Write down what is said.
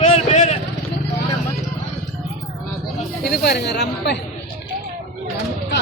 இது பாருங்க ரம்ப.